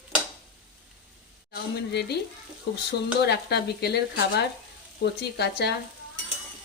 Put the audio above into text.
Chowmein ready. খুব সুন্দর একটা বিকেলের খাবার, কচি কাঁচা।